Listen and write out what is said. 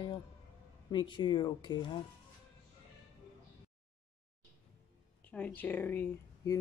Make sure you're okay, huh? Hi, Jerry. You